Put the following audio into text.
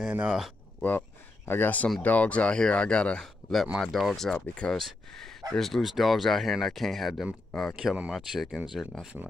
And well, I got some dogs out here. I gotta let my dogs out because there's loose dogs out here and I can't have them killing my chickens or nothing.